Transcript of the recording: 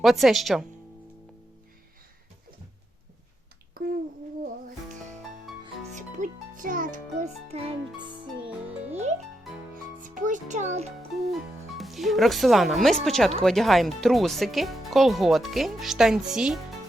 Оце що? Колгот. Спочатку станці. Спочатку. Роксолана, ми спочатку одягаємо трусики, колготки, штанці.